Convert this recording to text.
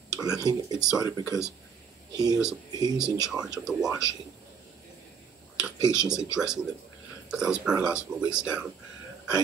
And I think it started because he's in charge of the washing of patients and dressing them, because I was paralyzed from the waist down. I